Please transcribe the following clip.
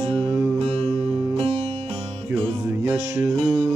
Gözyaşı.